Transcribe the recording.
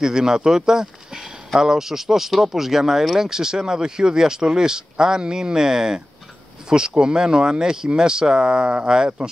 Τη δυνατότητα, αλλά ο σωστός τρόπος για να ελέγξεις ένα δοχείο διαστολής αν είναι φουσκωμένο, αν έχει μέσα τον